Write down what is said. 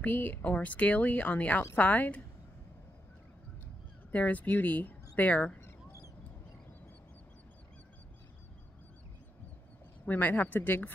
Or scaly on the outside. There is beauty there. We might have to dig.